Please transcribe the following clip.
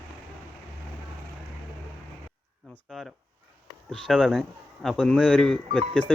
നമസ്കാരം, ഇർഷാദാണ്. അപ്പോൾ ഇന്ന് ഒരു വ്യത്യസ്ത